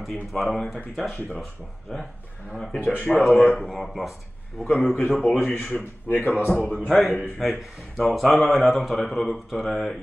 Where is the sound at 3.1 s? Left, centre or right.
Centre.